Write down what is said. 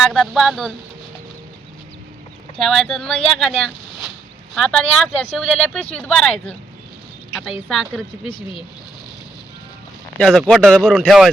कागदात बांधून ठेवायचं आणि मग एखाद्या हाताने असल्या शिवलेल्या पिशवीत भरायचं. आता ही साखरेची पिशवी आहे. याचा कोटाला भरून ठेवायचं.